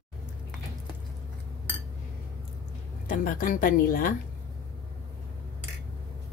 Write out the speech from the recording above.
Tambahkan vanila.